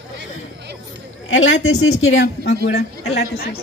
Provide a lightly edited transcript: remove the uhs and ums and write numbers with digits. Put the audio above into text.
Ελάτε εσείς, κυρία Μαγκούρα, ελάτε εσείς.